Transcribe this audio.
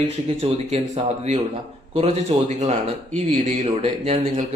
പരീക്ഷയ്ക്ക് ചോദിക്കാൻ സാധ്യതയുള്ള കുറച്ച് ചോദ്യങ്ങളാണ് ഈ വീഡിയോയിലൂടെ ഞാൻ നിങ്ങൾക്ക്.